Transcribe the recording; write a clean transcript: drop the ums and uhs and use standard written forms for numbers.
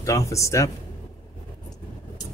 Off a step.